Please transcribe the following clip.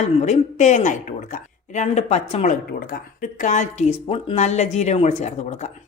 മുറി തേങ്ങ ഇട്ട് കൊടുക്കാം. 2 പച്ചമുളക് ഇട്ട് കൊടുക്കാം. ഒരു 1/4 ടീസ്പൂൺ നല്ല ജീരകം കൂടെ ചേർത്ത് കൊടുക്കാം.